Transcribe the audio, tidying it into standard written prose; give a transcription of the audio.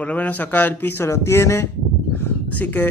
Por lo menos acá el piso lo tiene. Así que